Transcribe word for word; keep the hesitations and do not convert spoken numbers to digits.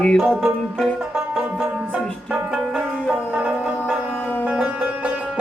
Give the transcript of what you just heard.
আদমকে প্রথম সৃষ্টি করিয়া।